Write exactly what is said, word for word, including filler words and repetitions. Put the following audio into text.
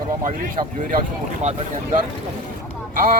કરવામાં આવી રહી છે. આપ જોઈ રહ્યા છો મોટી માત્રાની અંદર આ.